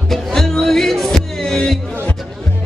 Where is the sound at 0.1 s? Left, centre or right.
Centre.